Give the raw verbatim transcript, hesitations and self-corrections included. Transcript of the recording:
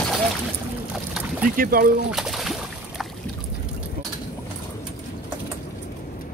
Piqué par le ventre.